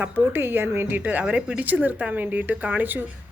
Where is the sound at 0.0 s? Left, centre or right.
Right.